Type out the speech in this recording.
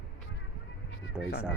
Ito ay sa